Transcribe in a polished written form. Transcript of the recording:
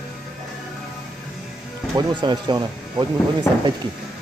Poď mu sem ešte ona. Poď mi sem, peťky.